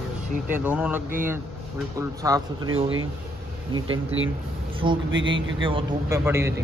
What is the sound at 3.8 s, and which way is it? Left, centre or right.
Speech, right.